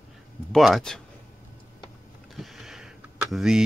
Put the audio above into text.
But the